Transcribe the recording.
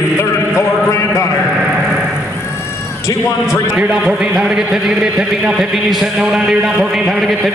34 granddaughter. 2, 1, 3. Here down 14, time to get 50, gonna be 15 now 15, you said no, 9, here down 14, time to get 50.